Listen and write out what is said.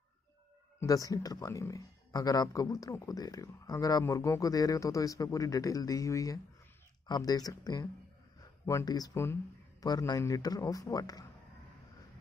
10 litre पानी में, अगर आप कबूतरों को दे रहे हो। अगर आप मुर्गों को दे रहे हो तो इस पर पूरी डिटेल दी हुई है, आप देख सकते हैं, 1 teaspoon पर 9 litre of water.